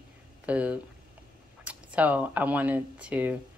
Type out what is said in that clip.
food. So I wanted to